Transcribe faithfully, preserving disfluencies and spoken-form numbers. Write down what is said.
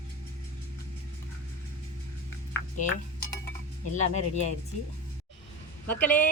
Okay, எல்லாமே ready ஆயிடுச்சு மக்களே.